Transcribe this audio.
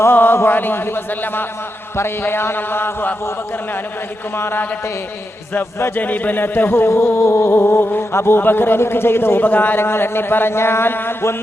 അലൈഹി വസല്ലമ പറയുകയാണ്, അല്ലാഹു അബൂബക്കറിനെ അനുഗ്രഹിക്കുമാറാകട്ടെ. സവ്വജനി ഇബ്നതഹു, അബൂബക്കർ എനിക്ക് ചെയ്ത ഉപകാരങ്ങൾ എണ്ണി പറഞ്ഞാൽ.